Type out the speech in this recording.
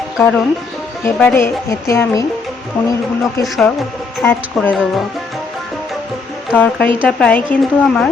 কারণ এবারে এতে আমি পনিরগুলোকে সব অ্যাড করে দেবো। তরকারিটা প্রায় কিন্তু আমার।